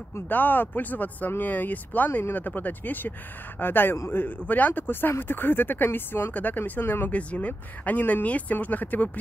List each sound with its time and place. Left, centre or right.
0.3 s speech: left
6.3 s speech: left